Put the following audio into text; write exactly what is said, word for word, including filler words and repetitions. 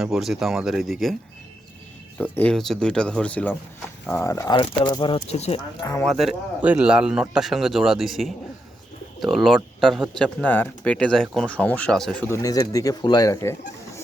পরিচিত আমাদের এইদিকে। তো এই হচ্ছে দুইটা ধরছিলাম। আর আরেকটা ব্যাপার হচ্ছে যে আমাদের ওই লাল নটটার সঙ্গে জোড়া দিছি, তো লটটার হচ্ছে আপনার পেটে যায় কোনো সমস্যা আছে, শুধু নিজের দিকে ফুলাই রাখে।